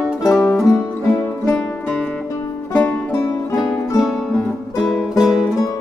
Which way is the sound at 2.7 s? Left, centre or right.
Left.